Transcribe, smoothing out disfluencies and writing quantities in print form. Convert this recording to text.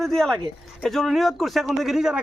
দেওয়া লাগে। এজন্য নিয়ত করছে এখন থেকে নিজেরা।